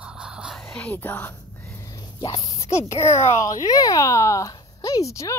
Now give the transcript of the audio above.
There you go. Yes, good girl. Yeah. Nice job.